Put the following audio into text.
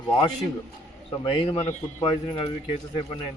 Washing. So main మనకు food poisoning అవి cases ఏమన్నా.